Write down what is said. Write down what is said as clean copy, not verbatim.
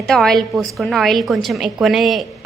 అయితే ఆయిల్ పోసుకోండి. ఆయిల్ కొంచెం ఎక్కువనే.